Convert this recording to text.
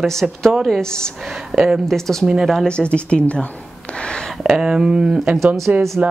Receptores de estos minerales es distinta. Entonces,